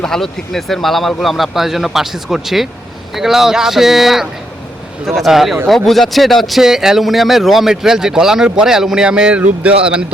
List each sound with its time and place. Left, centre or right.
0.0 s speech: centre